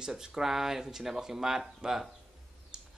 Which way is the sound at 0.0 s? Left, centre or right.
Centre.